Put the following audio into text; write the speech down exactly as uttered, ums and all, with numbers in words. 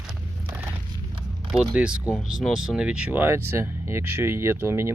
По диску зносу не відчувається, якщо і є, то мінімально.